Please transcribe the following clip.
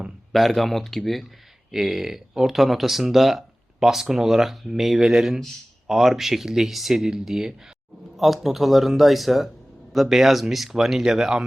bergamot gibi, orta notasında baskın olarak meyvelerin ağır bir şekilde hissedildiği, alt notalarında ise da beyaz misk, vanilya ve